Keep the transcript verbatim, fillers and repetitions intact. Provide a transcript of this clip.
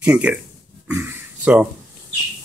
Can't get it. So.